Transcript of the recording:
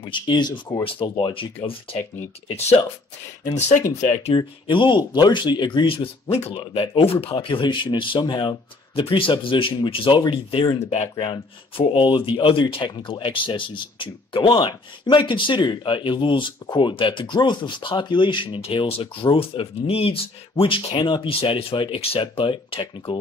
Which is, of course, the logic of technique itself. And the second factor, Ellul largely agrees with Linkola that overpopulation is somehow the presupposition which is already there in the background for all of the other technical excesses to go on. You might consider Ellul's quote that the growth of population entails a growth of needs which cannot be satisfied except by technical